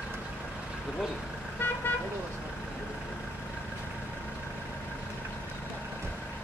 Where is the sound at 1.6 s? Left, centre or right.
Left.